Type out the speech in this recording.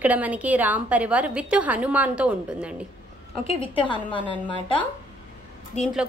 ఇక్కడ మనకి రామ్ పరివార్ విత్ హనుమాన్తో ఉంటుందండి. ఓకే, విత్ హనుమాన్ అనమాట. దీంట్లో.